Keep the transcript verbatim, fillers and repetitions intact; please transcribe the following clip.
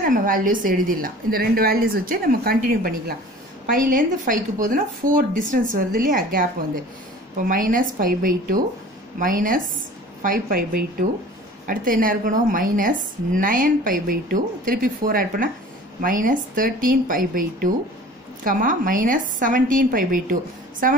நம்ம வேல்யூஸ் எழுதிடலாம். இந்த ரெண்டு வேல்யூஸ் வச்சு நம்ம கண்டினியூ பண்ணிக்கலாம். பைலேருந்து ஃபைவ்க்கு போகுதுன்னா ஃபோர் டிஸ்டன்ஸ் வருது இல்லையா கேப் வந்து. இப்போ minus pi by two minus five pi by two, அடுத்து என்ன இருக்கணும்? Minus nine pi by two, திருப்பி ஃபோர் ஆட் பண்ணால் minus thirteen pi by two comma minus seventeen pi by two. Seven.